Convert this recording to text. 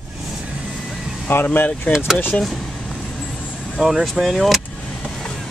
Automatic transmission, owner's manual.